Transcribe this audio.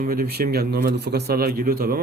Böyle bir şey mi geldi? Normalde ufak hasarlar geliyor tabii ama.